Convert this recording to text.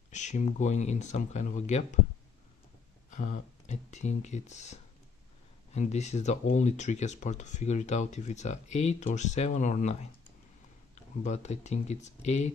Shim going in some kind of a gap. I think it's, and this is the only trickiest part to figure it out if it's a 8 or 7 or 9, but I think it's 8.